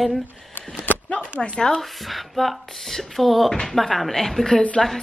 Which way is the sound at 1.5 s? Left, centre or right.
Left.